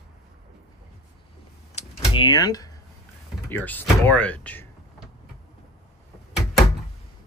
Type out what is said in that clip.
And your storage.